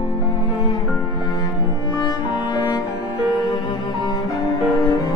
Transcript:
(no speech)